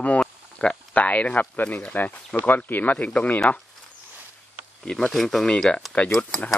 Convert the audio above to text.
หมู่ก็ตายนะครับ ตอนนี้ก็ได้ เมื่อก่อนกรีดมาถึงตรงนี้เนาะ กรีดมาถึงตรงนี้ก็หยุดนะครับ